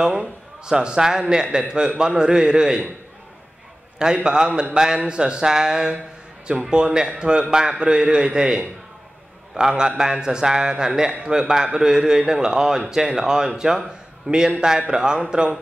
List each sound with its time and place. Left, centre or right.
0.0 s a man's voice: centre
4.0 s a man's voice: right